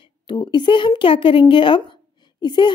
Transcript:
तो इसे हम क्या करेंगे, अब इसे।